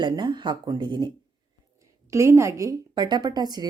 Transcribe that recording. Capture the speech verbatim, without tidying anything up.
ಹಾಕ್ಕೊಂಡಿದ್ದೀನಿ. ಕ್ಲೀನಾಗಿ ಪಟಪಟ ಸಿಡಿ.